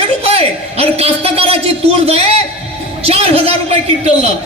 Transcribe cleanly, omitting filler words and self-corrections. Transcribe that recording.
रुपये आणि कास्तकाराची तूर जाय 4000 रुपये क्विंटलला.